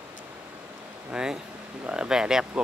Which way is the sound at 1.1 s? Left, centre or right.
Centre.